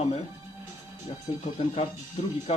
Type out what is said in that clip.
Jak tylko ten drugi